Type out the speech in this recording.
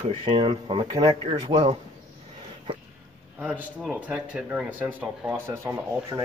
Push in on the connector as well. Just a little tech tip during this install process on the alternator.